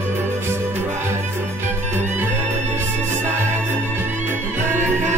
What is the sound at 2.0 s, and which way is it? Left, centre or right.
Music, right.